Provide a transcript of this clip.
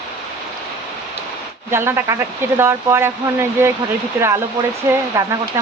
জানলাটা কেটে দেওয়ার পর এখন এই যে ঘরের ভিতরে আলো পড়েছে, রান্না করতে।